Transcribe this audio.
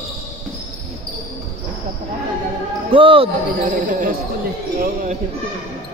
Good.